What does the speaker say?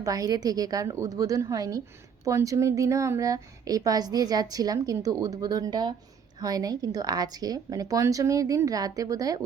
বাইরে থেকে, কারণ উদ্বোধন হয়নি। পঞ্চমীর দিনও আমরা এই পাশ দিয়ে যাচ্ছিলাম, কিন্তু উদ্বোধনটা হয় নাই। কিন্তু আজকে মানে পঞ্চমীর দিন রাতে বোধহয়।